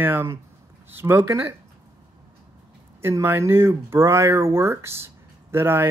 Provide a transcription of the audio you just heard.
Am smoking it in my new Briarworks that I